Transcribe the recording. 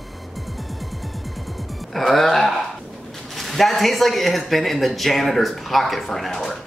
That tastes like it has been in the janitor's pocket for an hour.